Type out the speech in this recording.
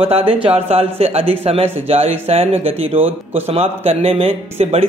बता दें, 4 साल से अधिक समय से जारी सैन्य गतिरोध को समाप्त करने में इसे बड़ी।